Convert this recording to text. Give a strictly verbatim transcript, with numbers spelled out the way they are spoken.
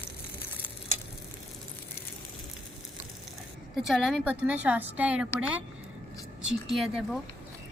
তো চলো, আমি প্রথমে সসটা এর উপরে ছিটিয়ে দেব।